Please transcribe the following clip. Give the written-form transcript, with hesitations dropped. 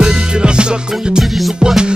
Baby, can I suck on your titties or what?